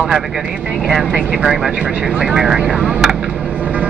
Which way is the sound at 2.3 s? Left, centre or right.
Centre.